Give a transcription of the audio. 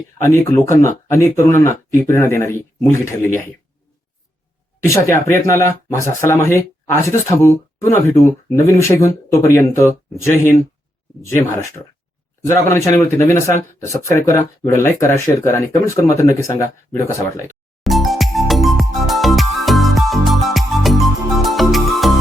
अनेक लोकांना, अनेक तरुणांना ती प्रेरणा देणारी मुलगी ठरलेली आहे. तिच्या त्या प्रयत्नाला माझा सलाम आहे. आज इथंच थांबू, पुन्हा भेटू नवीन विषय घेऊन. तोपर्यंत जय हिंद, जय महाराष्ट्र. जर आपण आमच्या चॅनलवरती नवीन असाल तर सबस्क्राईब करा, व्हिडिओ लाईक करा, शेअर करा आणि कमेंट्स करून मात्र नक्की सांगा व्हिडिओ कसा वाटलाय.